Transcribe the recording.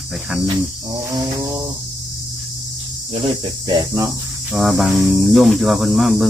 ไปขันหนึ่ง อ๋อ ก็เลยแปลกๆ เนาะ เพราะว่าบางโยมที่ว่าเพิ่นมาเบิ่ง